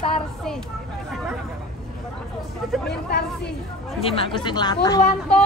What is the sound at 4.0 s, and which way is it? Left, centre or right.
Speech, centre.